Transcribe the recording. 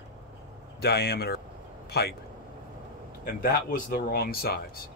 diameter pipe, and that was the wrong size.